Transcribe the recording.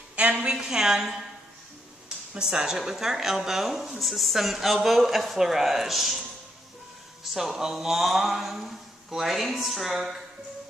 And we can massage it with our elbow. This is some elbow effleurage. So a long gliding stroke.